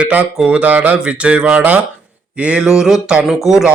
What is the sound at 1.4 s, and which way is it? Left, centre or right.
Speech, right.